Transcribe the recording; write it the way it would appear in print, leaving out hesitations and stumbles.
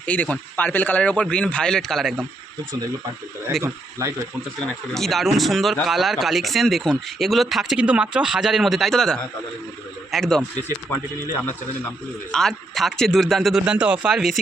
এই দেখুন, পার্পেল কালারের ওপর green violet colour একদম। খুব সুন্দর এগুলো, পার্পল কালার। দেখুন। লাইট ওয়েট, 50 গ্রাম, 100 গ্রাম। কি দারুণ সুন্দর colour Just soft। Collection দেখুন। এগুলো থাকছে কিন্তু মাত্র 1000-এর মধ্যে, তাই তো দাদা? হ্যাঁ, 1000-এর মধ্যে হয়ে যাবে। একদম। বেশি একটু কোয়ান্টিটি নিলে আপনার চ্যানেলের নাম করলে হয়ে যাবে। আর থাকছে দুর্দান্ত দুর্দান্ত অফার বেশি।